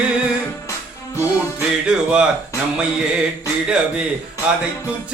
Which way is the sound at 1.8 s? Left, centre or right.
Centre.